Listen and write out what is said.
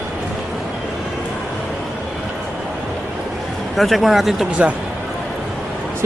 Pero check muna natin itong isa.